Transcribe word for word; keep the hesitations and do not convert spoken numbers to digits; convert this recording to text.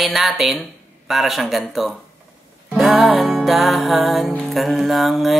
Natin, para siyang ganito. Dahan-dahan ka lang.